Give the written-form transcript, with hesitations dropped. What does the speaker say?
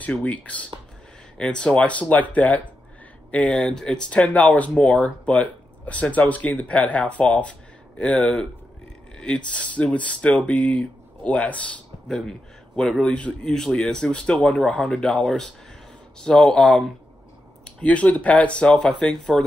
2 weeks. And so I select that, and it's $10 more, but since I was getting the pad half off, it would still be less than what it really usually is. It was still under $100. So usually the pad itself, I think for